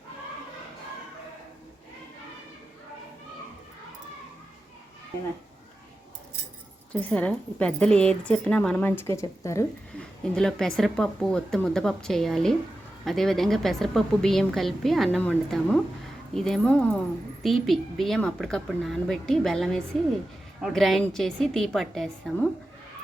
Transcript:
చూసారా, ఈ పెద్దలు ఏది చెప్పినా మన మంచిగా చెప్తారు. ఇందులో పెసరపప్పు ఒత్తు ముద్దపప్పు చేయాలి. అదేవిధంగా పెసరపప్పు బియ్యం కలిపి అన్నం వండుతాము. ఇదేమో తీపి బియ్యం అప్పటికప్పుడు నానబెట్టి బెల్లం వేసి గ్రైండ్ చేసి తీపి పట్టేస్తాము.